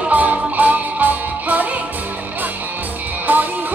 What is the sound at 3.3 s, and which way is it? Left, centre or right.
Music, right.